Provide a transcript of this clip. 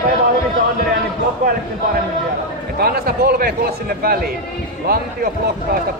Vaan hyvin se underia, niin blokkaile sen paremmin vielä. Et anna sitä polvea tulla sinne väliin. Lantio blokkaa sitä.